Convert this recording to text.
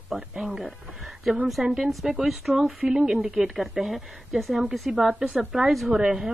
or anger. जब हम sentence में कोई strong feeling indicate करते हैं, जैसे हम किसी बात पे सरप्राइज हो रहे हैं।